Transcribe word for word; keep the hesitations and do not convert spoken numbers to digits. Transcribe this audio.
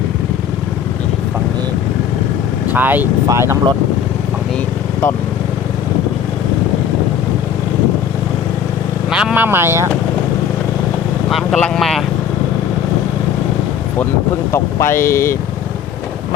นี่ฝั่งนี้ ท้ายฝายน้ำลดฝั่งนี้ต้น น้ำมาใหม่ฮะ น้ำกำลังมา ฝนเพิ่งตกไป